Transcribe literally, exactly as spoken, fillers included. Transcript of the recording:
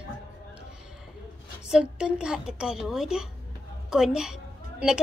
Sugton ka ta karon. Kon.